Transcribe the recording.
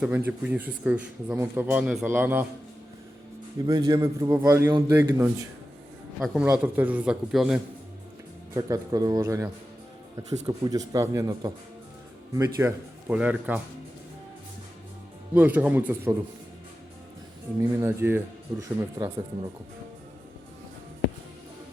To będzie później wszystko już zamontowane, zalana i będziemy próbowali ją dygnąć. Akumulator też już zakupiony. Czeka tylko do włożenia. Jak wszystko pójdzie sprawnie, no to mycie, polerka. No jeszcze hamulce z przodu. I miejmy nadzieję, ruszymy w trasę w tym roku.